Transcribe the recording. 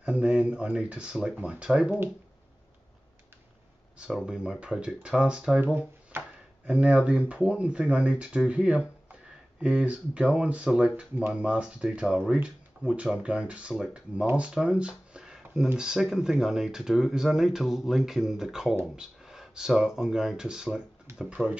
And then I need to select my table. So it'll be my project task table. And now the important thing I need to do here is go and select my master detail region, which I'm going to select milestones. And then the second thing I need to do is I need to link in the columns. So I'm going to select the project.